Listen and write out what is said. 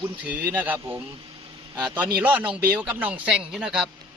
บุญถือนะครับผม ตอนนี้ล่อน้องเบลกับน้องแซงอยู่นะครับ